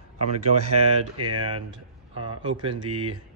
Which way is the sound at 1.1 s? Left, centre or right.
Right.